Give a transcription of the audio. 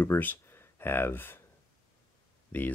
Troopers have these.